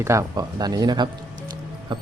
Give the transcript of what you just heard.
9 ก็ด้านนี้นะครับ ครับ